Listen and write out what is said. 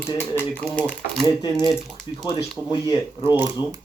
Якому ти не підходиш по моє розум.